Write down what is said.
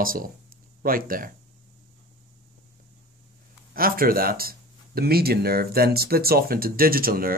Muscle, right there. After that, the median nerve then splits off into digital nerve.